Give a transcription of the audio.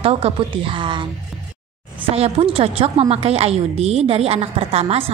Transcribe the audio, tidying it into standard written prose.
Atau keputihan. Saya pun cocok memakai IUD dari anak pertama.